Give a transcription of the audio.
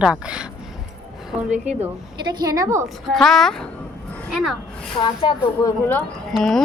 রাখ। ফোন রেখে দাও। এটা খেয়ে নেবো? খা। এ নাও। কাঁচা তো এগুলো। হুম।